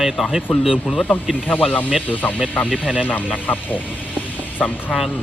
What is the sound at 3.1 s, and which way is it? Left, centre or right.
Speech, left.